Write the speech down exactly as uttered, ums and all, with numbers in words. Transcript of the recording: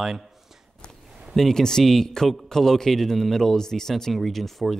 Then you can see co- co-located in the middle is the sensing region for